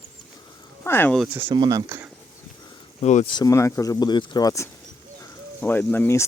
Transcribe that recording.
А, вулиця Симоненка. Вулиця Симоненка вже буде відкриватися. Вид на місто.